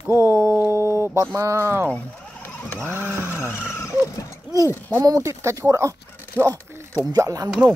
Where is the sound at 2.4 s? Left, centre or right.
Left.